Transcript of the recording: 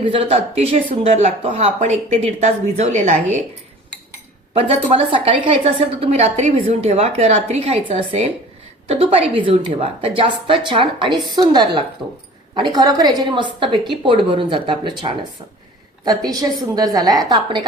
भिजवलं तर अतिशय सुंदर लागतो. हा आपण 1 ते 1.5 तास भिजवलेला आहे. पण जर तुम्हाला सकाळी खायचं असेल तर तुम्ही रात्री भिजवून ठेवा किंवा रात्री खायचं असेल तर दुपारी भिजवून ठेवा, तर जास्त छान आणि सुंदर लागतो. आणि खरोखर याच्याने मस्तपैकी पोट भरून जातं आपलं छान असं. तर अतिशय सुंदर झालाय. आता आपण एका